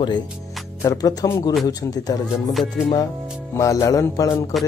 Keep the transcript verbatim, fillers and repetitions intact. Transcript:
ପରେ ତାର ପ୍ରଥମ ଗୁରୁ ହେଉଛନ୍ତି ତାର ଜନ୍ମଦାତ୍ରୀ ମା। ମା ଲାଳନ ପାଳନ କରେ।